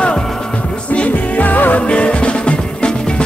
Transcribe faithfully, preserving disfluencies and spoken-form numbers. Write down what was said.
Usinione.